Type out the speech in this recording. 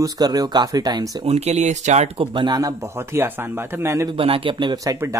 Use कर रहे हो काफी टाइम से, उनके लिए इस चार्ट को बनाना बहुत ही आसान बात है। मैंने भी बना के अपने वेबसाइट पर।